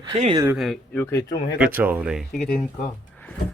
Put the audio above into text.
게임이 이렇게 좀 해가 그쵸, 네. 이게 되니까.